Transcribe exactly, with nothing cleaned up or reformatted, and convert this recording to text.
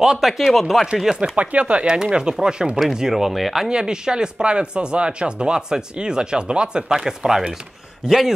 Вот такие вот два чудесных пакета, и они, между прочим, брендированные. Они обещали справиться за час двадцать, и за час двадцать так и справились. Я не